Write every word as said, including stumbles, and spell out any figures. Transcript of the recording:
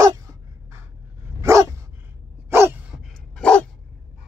(no speech)